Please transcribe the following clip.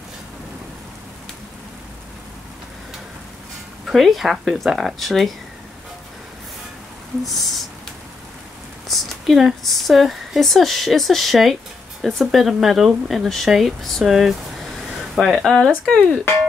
Pretty happy with that actually. It's a shape. It's a bit of metal in a shape. So right, let's go.